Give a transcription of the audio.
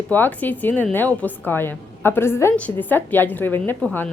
По акції ціни не опускає. А президент 65 гривень, непогано.